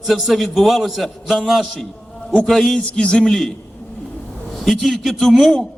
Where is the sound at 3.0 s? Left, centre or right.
Centre.